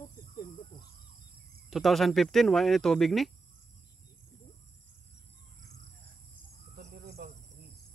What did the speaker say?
2015, wala ni tubig ni.